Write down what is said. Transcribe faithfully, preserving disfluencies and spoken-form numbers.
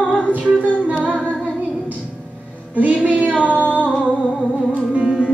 Through the night, lead me on.